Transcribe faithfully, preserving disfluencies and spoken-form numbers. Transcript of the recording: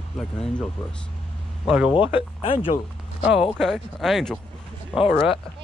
Like an angel for us. Like a what? Angel. Oh, okay. Angel. All right.